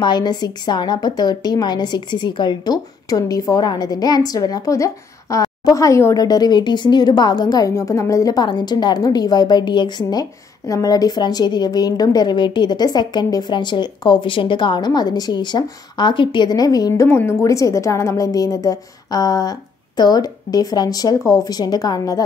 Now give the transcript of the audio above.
-6 ആണ്. അപ്പോൾ 30 - 6 is equal to 24 ആണ് ഇതിന്റെ ആൻസർ വരുന്നത്. അപ്പോൾ ഹൈ ഓർഡർ ഡെറിവേറ്റീവ്സിന്റെ ഒരു ഭാഗം കഴിഞ്ഞു. അപ്പോൾ നമ്മളിതിൽ പറഞ്ഞിട്ടുണ്ടായിരുന്നു dy by dxനെ നമ്മൾ ഡിഫറൻഷ്യേറ്റ് ചെയ്ത് വീണ്ടും ഡെറിവേറ്റ് ചെയ്തിട്ട് second differential coefficient കാണും. അതിനുശേഷം ആ കിട്ടിയതിനെ വീണ്ടും ഒന്നും കൂടി ചെയ്തിട്ടാണ് നമ്മൾ എന്ത് ചെയ്യുന്നത്, third differential coefficient കാണുന്നത്.